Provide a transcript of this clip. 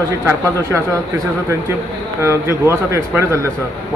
अशी 4-5 अशी आसा केसीस आसा, तेंचे जे घोव आसा ते एक्सपायर जाल्ले आसा.